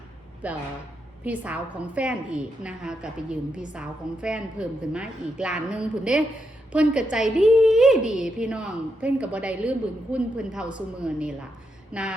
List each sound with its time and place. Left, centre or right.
0.4 s a woman's voice: centre
8.0 s speech: left
8.4 s a woman's voice: centre